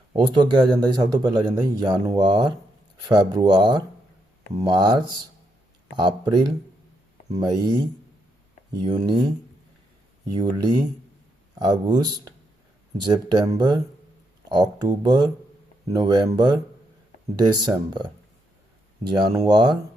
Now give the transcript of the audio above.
اس توں اگے آ جاندا جی، سب توں پہلاں آ جاندا جی Januar، Februar، März، April، Mai، Juni، Juli، August، September، Oktober، November، Dezember۔ Januar۔